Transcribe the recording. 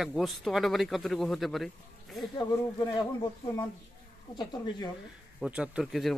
গোস্ত আনুমানিক কতটুকু হতে পারে? এইটা গরু এখন বর্তমান 75 কেজি হবে। 75 কেজির।